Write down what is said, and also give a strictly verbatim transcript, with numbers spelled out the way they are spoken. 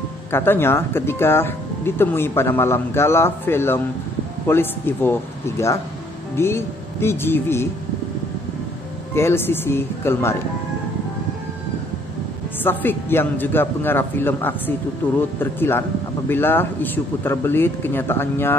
Katanya ketika ditemui pada malam gala filem Polis Evo tiga di T G V K L C C kelmarin. Safiq yang juga pengarah filem aksi itu turut terkilan apabila isu putar belit kenyataannya.